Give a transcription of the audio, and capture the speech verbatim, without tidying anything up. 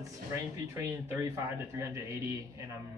It's range between thirty-five to three hundred eighty, and I'm